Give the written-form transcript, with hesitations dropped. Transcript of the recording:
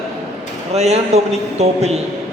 Ryan Dominic Thoppil.